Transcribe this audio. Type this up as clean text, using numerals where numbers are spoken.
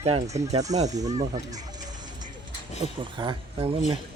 จ้างเพิ่นจัดมาสิแม่นบ่ครับ เอาปวดขานั่งนำแหน่